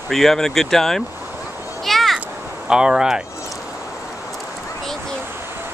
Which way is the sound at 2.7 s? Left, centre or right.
Centre.